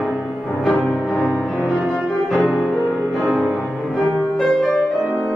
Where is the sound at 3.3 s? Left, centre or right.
Centre.